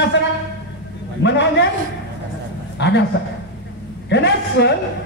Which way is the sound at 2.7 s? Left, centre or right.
Left.